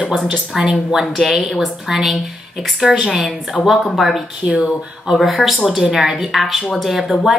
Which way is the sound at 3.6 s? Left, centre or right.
Left.